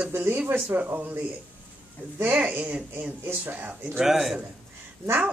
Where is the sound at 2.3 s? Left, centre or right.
Right.